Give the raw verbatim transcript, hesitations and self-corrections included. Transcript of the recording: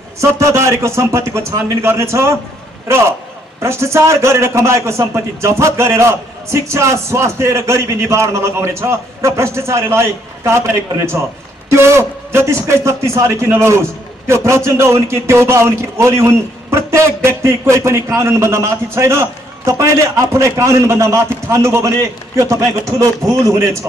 सत्ताधारीको सम्पत्तिको छानबिन गर्नेछ र भ्रष्टाचार गरेर कमाएको सम्पत्ति जफत गरेर शिक्षा, स्वास्थ्य र गरिबी निवारणमा लगाउनेछ र भ्रष्टाचारीलाई कारबाही गर्नेछ। त्यो जतिसुकै शक्तिशाली किन नहोस्, त्यो प्रचण्ड हुन् कि देउबा हुन् कि ओली हुन्, प्रत्येक व्यक्ति कोही पनि कानुनभन्दा माथि छैन। तपाईँले आफूलाई कानुनभन्दा माथि ठान्नुभयो भने यो तपाईँको ठुलो भुल हुनेछ।